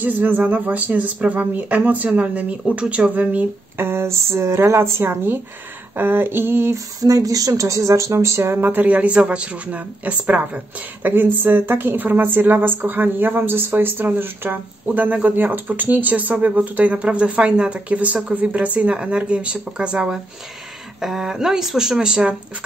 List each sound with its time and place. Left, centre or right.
0.0 s speech: right
7.0 s speech: right; by 22.3 s centre